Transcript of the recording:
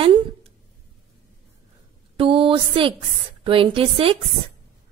2 6 26.